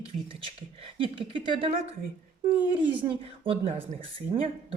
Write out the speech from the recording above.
Квіточки. Дітки, квіти одинакові? Ні, різні. Одна з них синя,